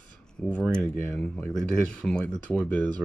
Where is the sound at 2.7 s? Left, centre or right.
Left.